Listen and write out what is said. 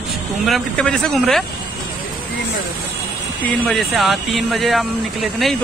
घूम रहे हैं। हम कितने बजे से घूम रहे हैं? 3 बजे से। 3 बजे से, हाँ 3 बजे हम निकले थे, नहीं।